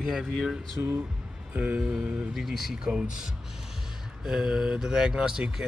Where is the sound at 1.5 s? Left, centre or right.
Right.